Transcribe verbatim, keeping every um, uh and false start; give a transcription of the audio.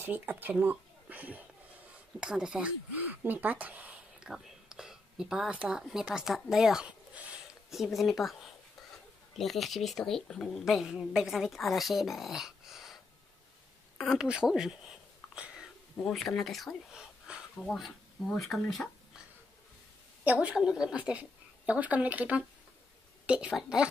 Suis actuellement en train de faire mes pâtes. D'accord. Mais pas ça, mais pas ça. D'ailleurs, si vous aimez pas les Rire T V Story, ben, ben, je vous invite à lâcher ben, un pouce rouge. Rouge comme la casserole. Rouge, rouge comme le chat. Et rouge comme le grille-pain Steph. Et rouge comme le grille-pain Tefal. D'ailleurs,